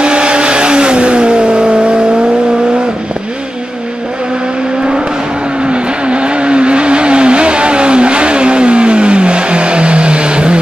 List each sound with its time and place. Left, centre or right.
0.0 s vehicle: right
5.6 s vehicle: right